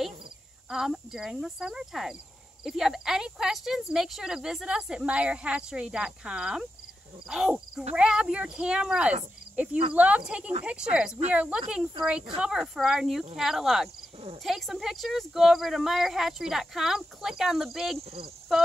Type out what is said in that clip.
During the summertime. If you have any questions, make sure to visit us at meyerhatchery.com. Oh, grab your cameras. If you love taking pictures, we are looking for a cover for our new catalog. Take some pictures, go over to meyerhatchery.com, click on the big photo.